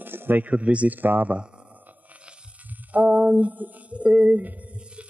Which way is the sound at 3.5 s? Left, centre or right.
Right.